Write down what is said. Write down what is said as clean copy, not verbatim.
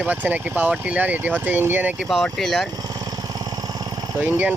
পাচ্ছেন একটি power tiller, এটি হচ্ছে ইন্ডিয়ান একটি পাওয়ার টিলার। তো ইন্ডিয়ান।